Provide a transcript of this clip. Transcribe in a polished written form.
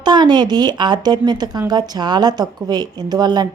అనేది ఆధ్యాత్మికంగా చాలా తక్కువే. ఎందువల్లంటే.